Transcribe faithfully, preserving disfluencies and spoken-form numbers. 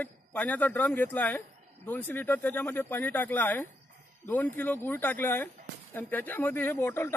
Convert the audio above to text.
पाण्याचा ड्रम घेतला आहे, दोनशे लिटर त्याच्यामध्ये पाणी टाकलं आहे, दोन किलो गूळ टाकलं आहे आणि त्याच्यामध्ये हे बॉटल.